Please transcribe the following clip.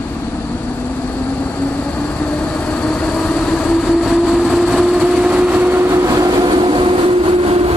(no speech)